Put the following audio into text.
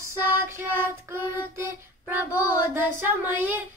साक्षात्कुरुते प्रबोधसमये।